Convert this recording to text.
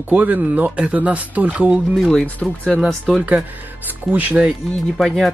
Штуковин, но это настолько уныло, инструкция настолько скучная и непонятная.